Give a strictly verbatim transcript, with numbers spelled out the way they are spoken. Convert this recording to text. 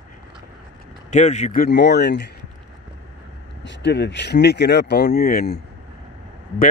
Tells you good morning instead of sneaking up on you and